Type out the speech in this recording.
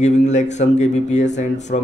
Giving like some kbps, and from